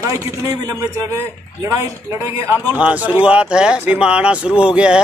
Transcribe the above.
लड़ाई कितनी भी लंबे चले, लड़ाई लड़ेंगे, आंदोलन। हाँ, शुरुआत है, बीमा आना शुरू हो गया है।